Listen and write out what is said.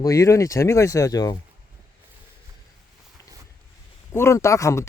뭐 이러니 재미가 있어야죠. 꿀은 딱 한번.